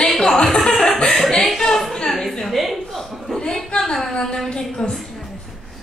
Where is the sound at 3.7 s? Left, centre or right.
Centre.